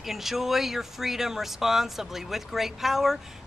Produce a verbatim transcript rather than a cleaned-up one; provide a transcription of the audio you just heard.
Enjoy your freedom responsibly. With great power.